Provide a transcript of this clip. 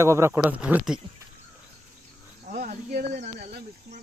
ಗೊಬ್ಬರ ಕೊಡೋದು ಪೂರ್ತಿ. ಅದಕ್ಕೆ ಹೇಳಿದೆ ನಾನು ಎಲ್ಲ ಮಿಕ್ಸ್.